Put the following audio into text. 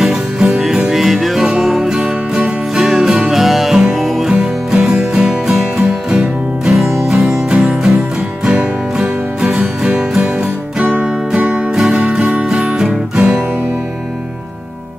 Une vie de route sur ma route.